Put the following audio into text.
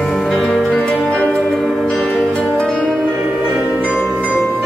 (no speech)